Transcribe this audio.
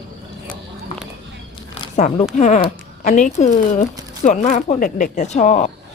3 ลูก 5 อันนี้คือส่วนมากพวกเด็กๆจะชอบ